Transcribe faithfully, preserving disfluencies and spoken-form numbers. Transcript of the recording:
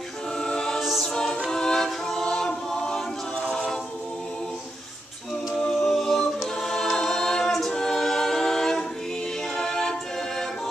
Curse of the command.